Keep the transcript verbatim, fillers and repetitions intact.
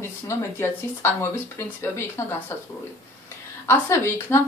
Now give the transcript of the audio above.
სამედიცინო მედიაციის წარმოების პრინციპები იქნა განსაზღვრული. ასევე იქნა.